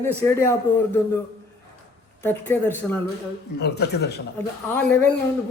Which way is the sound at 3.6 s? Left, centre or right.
Left.